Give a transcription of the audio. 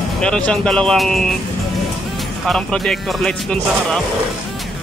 Meron siyang dalawang parang projector lights dun sa harap.